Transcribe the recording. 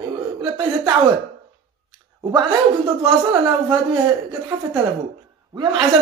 ولبيت الدعوة. وبعدين كنت اتواصل أنا وفاطمة قد حف التلفون ويوم عزم.